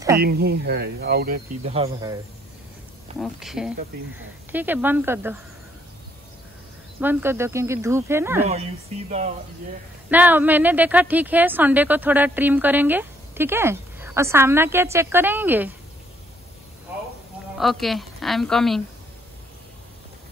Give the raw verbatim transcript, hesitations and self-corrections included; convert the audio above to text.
तीन ही है और एक इधर है। ओके। इसका तीन है। ठीक है, बंद कर दो, बंद कर दो, क्योंकि धूप है ना। No, you see the ये। ना, मैंने देखा, ठीक है। संडे को थोड़ा ट्रिम करेंगे, ठीक है? और सामना क्या चेक करेंगे। Okay, I am coming.